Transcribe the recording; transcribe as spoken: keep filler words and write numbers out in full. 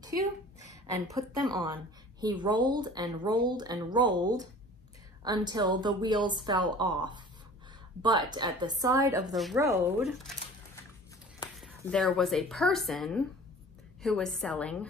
Two, and put them on. He rolled and rolled and rolled until the wheels fell off. But at the side of the road, there was a person who was selling.